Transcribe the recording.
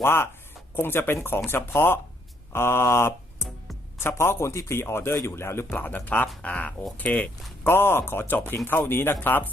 ว่าคงจะเป็นของเฉพาะคนที่ pre-order อยู่แล้วหรือเปล่านะครับ โอเค ก็ขอจบเพียงเท่านี้นะครับ